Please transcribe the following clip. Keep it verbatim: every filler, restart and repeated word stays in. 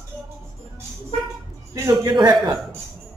Sinuquinha do Recanto.